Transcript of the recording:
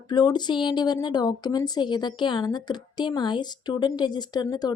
Upload ചെയ്യേണ്ടി വരുന്ന documents ഏതൊക്കെയാണെന്ന് കൃത്യമായി സ്റ്റുഡൻറ്റ് രജിസ്റ്ററിന്.